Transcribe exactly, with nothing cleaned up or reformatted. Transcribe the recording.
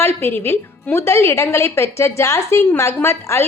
பிரிவில் முதல் இடங்களை பெற்ற ஜாசிம் மஹ்மத் அல்.